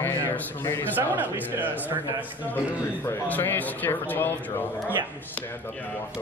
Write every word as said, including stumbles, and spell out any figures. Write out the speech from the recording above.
Your security. Because I want to at least get a start deck. Swing your security for twelve, draw. Yeah. Stand up and walk.